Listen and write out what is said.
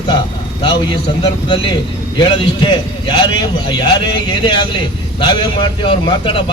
ಅಂತ ನಾವು ಈ ಸಂದರ್ಭದಲ್ಲಿ ಹೇಳೋದಿಷ್ಟೇ, ಯಾರೇ ಯಾರೇ ಏನೇ ಆಗಲಿ ನಾವೇ ಮಾಡ್ತೀವಿ, ಅವ್ರು ಮಾತಾಡೋ.